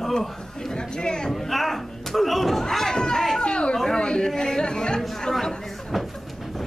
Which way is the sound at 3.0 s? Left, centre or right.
Centre.